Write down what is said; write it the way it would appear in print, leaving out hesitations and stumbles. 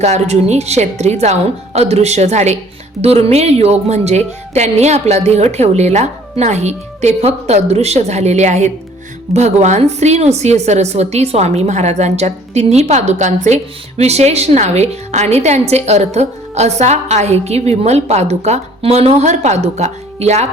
मल्लिकार्जुनी क्षेत्री जाऊन अदृश्य झाले. दुर्मिळ योग म्हणजे त्यांनी आपला देह ठेवलेला नाही, ते फक्त अदृश्य झालेले आहेत. भगवान श्री नृसिंह सरस्वती स्वामी महाराजांच्या तिन्ही पादुकांचे विशेष नावे आणि त्यांचे अर्थ असा आहे की विमल पादुका, मनोहर पादुका या.